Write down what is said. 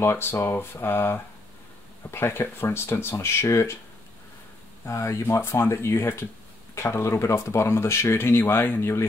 Likes of a placket, for instance, on a shirt, you might find that you have to cut a little bit off the bottom of the shirt anyway, and you're left